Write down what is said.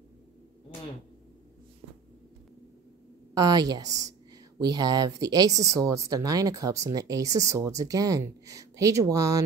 Ah, yes. We have the Ace of Swords, the Nine of Cups, and the Ace of Swords again. Page of Wands.